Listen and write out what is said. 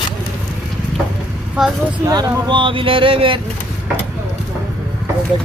Fazlasını Yarımı bu abilere ver.